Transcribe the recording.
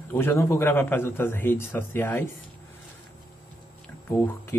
Hoje eu não vou gravar para as outras redes sociais, porque